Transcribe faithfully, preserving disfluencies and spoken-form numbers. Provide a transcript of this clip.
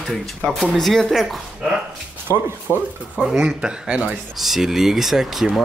Tá com fomezinha, Teco? Hã? Fome? Fome? Tá com fome? Muita. É nóis. Se liga isso aqui, mano.